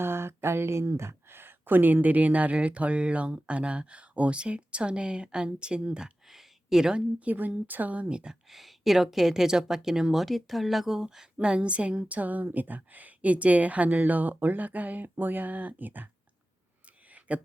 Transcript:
깔린다. 군인들이 나를 덜렁 안아 오색천에 앉힌다. 이런 기분 처음이다. 이렇게 대접받기는 머리털 나고 난생 처음이다. 이제 하늘로 올라갈 모양이다.